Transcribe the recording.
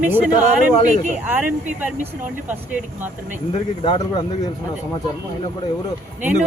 ఆర్ఎంపీకి RMP permission only first aid కి మాత్రమే. అందరికీ డాక్టర్లు కూడా అందరికీ తెలుసు సమాచారం. అయినా కూడా ఎవరు నేను.